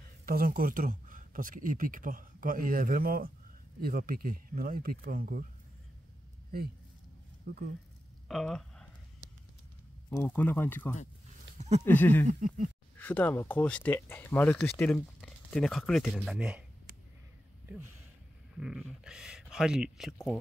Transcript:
Pas encore trop, parce qu'il pique pas. Quand il est vraiment, il va piquer. Maintenant, il pique pas encore. Hey, coucou. ああ。おお、こんな感じか。普段はこうして丸くしてるってね、隠れてるんだね。うん。針結構。